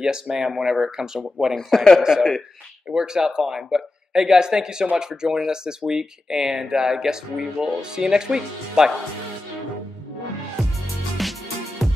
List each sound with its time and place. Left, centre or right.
0.0 s speech: centre
1.5 s speech: centre
2.9 s speech: centre
11.2 s music: centre